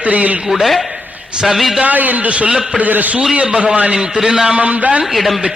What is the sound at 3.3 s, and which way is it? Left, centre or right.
A man's voice, right.